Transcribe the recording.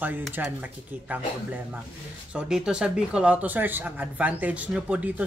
Kayo dyan makikita ang problema. So dito sa Bicol Auto Search, ang advantage nyo po dito.